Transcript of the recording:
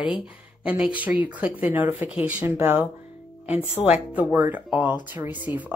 And make sure you click the notification bell and select the word all to receive